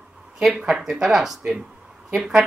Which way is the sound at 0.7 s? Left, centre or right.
Centre.